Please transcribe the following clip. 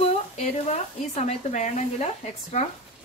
എരിവ് ഈ സമയത്ത് വേണമെങ്കിൽ എക്സ്ട്രാ.